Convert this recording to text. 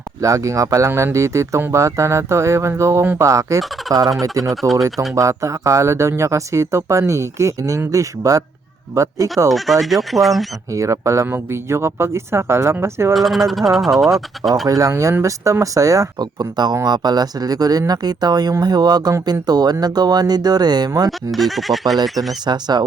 Lagi nga palang nandito itong bata na to, ewan ko kung bakit. Parang may tinuturo itong bata, akala daw niya kasi ito paniki. In English, but ikaw pa, joke lang. Ang hirap pala mag-video kapag isa ka lang kasi walang naghahawak. Okay lang yan, basta masaya. Pagpunta ko nga pala sa likod, eh nakita ko yung mahiwagang pintuan na gawa ni Doraemon. Hindi ko pa pala ito nasasa.